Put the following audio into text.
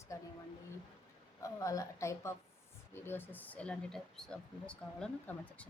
కానివ్వండి, అలా type of videos, ఎలాంటి types of videos కావాలని కామెంట్ సెక్షన్.